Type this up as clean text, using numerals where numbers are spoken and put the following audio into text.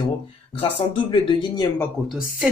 Grâce à un doublé de Yeni Ngbakoto.